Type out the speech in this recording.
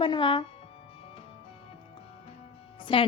बनवा.